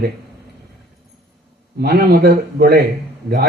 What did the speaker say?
ಮನಮುದಗೊಳೆ.